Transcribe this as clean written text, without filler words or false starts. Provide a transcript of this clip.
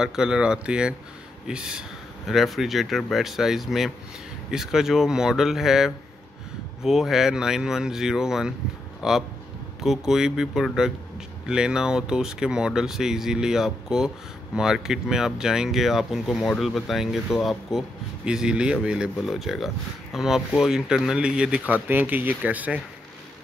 Colour आते हैं इस refrigerator bed size में। इसका जो मॉडल है वो है 9101। आपको कोई भी प्रोडक्ट लेना हो तो उसके मॉडल से इजीली आपको मार्केट में आप जाएंगे, आप उनको मॉडल बताएंगे तो आपको इजीली अवेलेबल हो जाएगा। हम आपको इंटरनली ये दिखाते हैं कि ये कैसे।